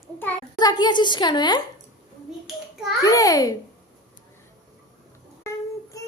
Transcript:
তাকিয়ে আছিস কেন? হ্যাঁ, কিরে?